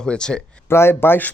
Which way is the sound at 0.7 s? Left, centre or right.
Left.